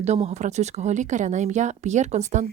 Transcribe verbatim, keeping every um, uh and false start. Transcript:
Відомого французького лікаря на ім'я П'єр Констант.